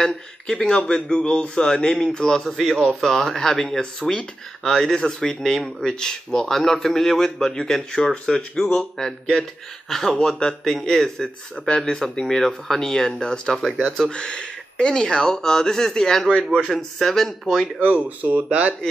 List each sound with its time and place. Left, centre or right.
0.0 s speech: centre
4.0 s speech: centre
4.6 s speech: centre
11.5 s speech: centre
17.7 s speech: right